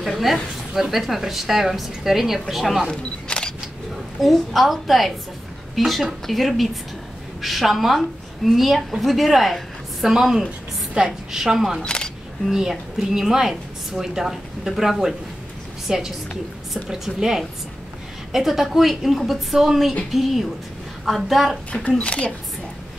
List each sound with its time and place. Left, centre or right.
0.0 s a woman's voice: centre
2.9 s single-lens reflex camera: centre
4.2 s a woman's voice: centre
11.8 s single-lens reflex camera: centre
12.4 s a woman's voice: centre
21.8 s speech: left